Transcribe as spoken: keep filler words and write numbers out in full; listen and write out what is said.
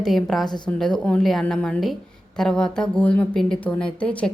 ఏం ప్రాసెస్ ఉండదు, ఓన్లీ అన్నం అండి. తర్వాత గోధుమ పిండితోనైతే.